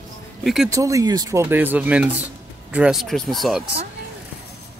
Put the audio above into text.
We could totally use 12 days of men's dress Christmas socks.